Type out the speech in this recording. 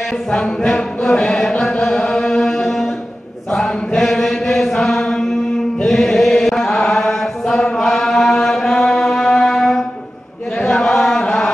सन्धिर्गुहेतत् सन्धिरिति सन्धिः सर्वान्। यजमाना।